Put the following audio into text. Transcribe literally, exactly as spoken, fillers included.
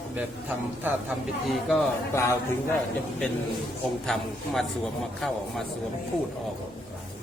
แบบทำถ้าทำพิธีก็กล่าวถึงก็จะเป็นองค์ธรรมมาสวมมาเข้ามาสวมพูดออก